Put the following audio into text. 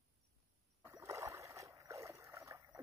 (no speech)